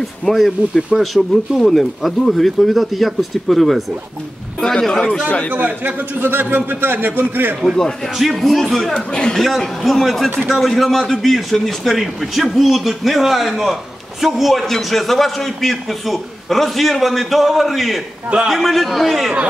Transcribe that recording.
Має бути перше обґрунтованим, а друге відповідати якості перевезень. Питання хороше. Олександр Миколаївич, я хочу задати вам питання конкретне. Будь ласка. Чи будуть, я думаю, це цікавить громаду більше, ніж тарифи, чи будуть негайно сьогодні вже за вашою підпису розірвані договори з тими людьми,